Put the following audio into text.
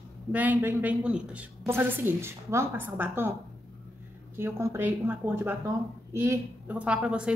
Bem, bem, bem bonitas. Vou fazer o seguinte, vamos passar o batom? Que eu comprei uma cor de batom e eu vou falar pra vocês.